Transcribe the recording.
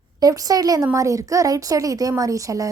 Left சைடில் இந்த மாதிரி இருக்குது, ரைட் சைடில் இதே மாதிரி சிலை.